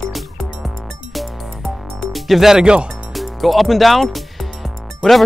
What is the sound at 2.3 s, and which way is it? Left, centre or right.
Speech, centre.